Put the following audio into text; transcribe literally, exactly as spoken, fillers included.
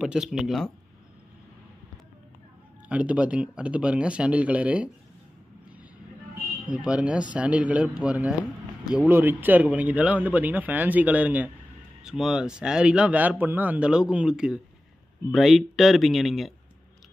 Purchase பண்ணிக்கலாம். அடுத்து பார்த்துங்க அடுத்து பாருங்கள் சாண்டில் கலரு. இது பாருங்கள், சாண்டில் கலர் பாருங்கள், எவ்வளோ ரிச்சாக இருக்குது பாருங்கள். இதெல்லாம் வந்து பார்த்திங்கன்னா ஃபேன்சி கலருங்க. சும்மா சாரீலாம் வேர் பண்ணால் அந்த அளவுக்கு உங்களுக்கு பிரைட்டாக இருப்பீங்க நீங்கள்.